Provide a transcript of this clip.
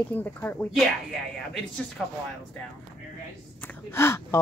Taking the cart with Yeah. It's just a couple aisles down.